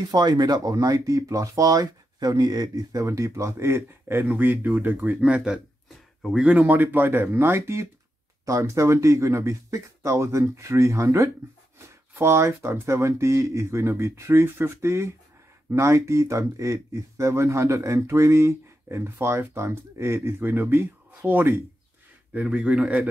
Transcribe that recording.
5 is made up of 90 plus 5, 78 is 70 plus 8, and we do the grid method. So we're going to multiply them. 90 times 70 is going to be 6,300. 5 times 70 is going to be 350. 90 times 8 is 720. And 5 times 8 is going to be 40. Then we're going to add